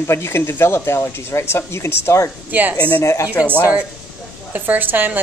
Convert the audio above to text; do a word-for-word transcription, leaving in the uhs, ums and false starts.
But you can develop allergies, right? So you can start, Yes. And then after you can a while. Start the first time.